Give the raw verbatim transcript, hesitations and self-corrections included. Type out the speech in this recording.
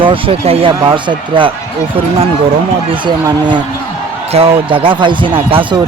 দর্শক আইয়া বার সাইতরা ও পরিমাণ গরমও দিছে, মানে কেউ জায়গা পাইছে না, গাছও।